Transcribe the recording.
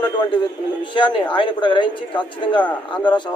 ఉన్నటువంటి విషయాన్ని ఆయన కూడా గ్రహించి ఖచ్చితంగా ఆంధ్ర రాష్ట్ర.